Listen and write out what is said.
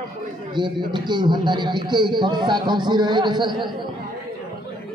Game निकै भन्दा निकै कम्सा कम्सी रहेको छ।